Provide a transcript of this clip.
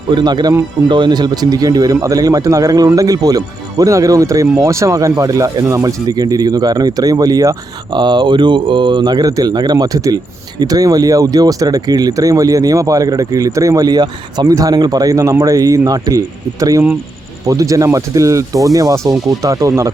ഒരു നഗരം ഉണ്ടോ എന്ന് ചിലപ്പോൾ ചിന്തിക്കേണ്ടി വരും. അതല്ലെങ്കിൽ മറ്റ് നഗരങ്ങളുണ്ടെങ്കിൽ പോലും ഒരു നഗരവും ഇത്രയും മോശമാകാൻ പാടില്ല എന്ന് നമ്മൾ ചിന്തിക്കേണ്ടിയിരിക്കുന്നു. കാരണം ഇത്രയും വലിയ ഒരു നഗരത്തിൽ, നഗരമധ്യത്തിൽ, ഇത്രയും വലിയ ഉദ്യോഗസ്ഥരുടെ കീഴിൽ, ഇത്രയും വലിയ നിയമപാലകരുടെ കീഴിൽ, ഇത്രയും വലിയ സംവിധാനങ്ങൾ പറയുന്ന നമ്മുടെ ഈ നാട്ടിൽ ഇത്രയും പൊതുജന മധ്യത്തിൽ തോന്നിയവാസവും കൂത്താട്ടവും.